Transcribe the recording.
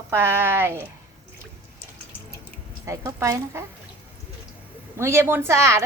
ไป ใส่เข้าไปนะคะ มือยายมนสะอาด